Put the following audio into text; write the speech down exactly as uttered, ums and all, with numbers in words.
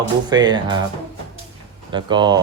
บุฟเฟ่ต์นะครับ แล้วก็